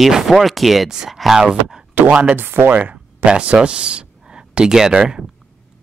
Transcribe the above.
If four kids have 204 pesos together,